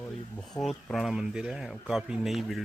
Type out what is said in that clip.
और ये बहुत पुराना मंदिर है, काफ़ी नई बिल्डिंग।